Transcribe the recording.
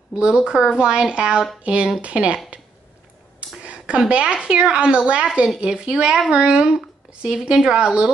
Little curved line out and connect. Come back here on the left, and if you have room, see if you can draw a little